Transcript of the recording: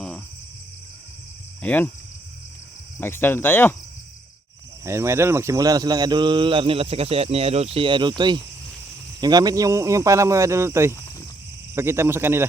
Ayun. Mag-start na tayo. Ayun mga idol, magsimula na silang Idol Arnel at saka si Idol Toy. Yung gamit yung pana mo, Idol Toy. Pakita mo sa kanila.